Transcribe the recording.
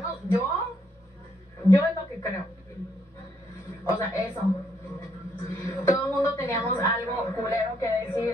Yo es lo que creo. O sea, eso. Todo el mundo teníamos algo culero que decir.